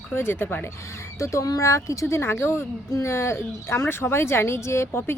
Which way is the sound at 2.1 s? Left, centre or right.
Left.